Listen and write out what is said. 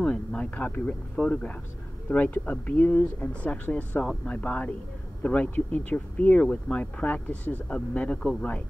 My copywritten photographs, the right to abuse and sexually assault my body, the right to interfere with my practices of medical right.